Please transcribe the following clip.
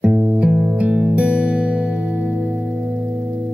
(no speech)